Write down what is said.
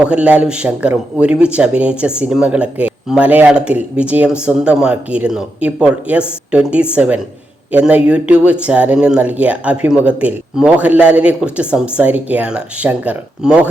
മോഹൻലാലും ശങ്കറും ഒരുമിച്ച് അഭിനയിച്ച സിനിമകളൊക്കെ മലയാളത്തിൽ വിജയം സ്വന്തമാക്കിയിരുന്നു. ഇപ്പോൾ S27 എന്ന യൂട്യൂബ് ചാനലിന് നൽകിയ അഭിമുഖത്തിൽ മോഹൻലാലിനെ കുറിച്ച് സംസാരിക്കുകയാണ് ശങ്കർ.